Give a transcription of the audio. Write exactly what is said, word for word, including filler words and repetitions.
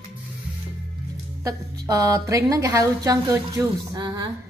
ទឹកអឺ drink ហ្នឹងគេហៅ Jungle Juice. អាហា។